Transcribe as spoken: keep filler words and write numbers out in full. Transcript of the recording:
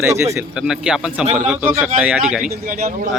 करायची असेल तर नक्की आपण संपर्क करू शकता या ठिकाणी.